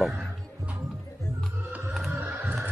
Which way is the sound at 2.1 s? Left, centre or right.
Right.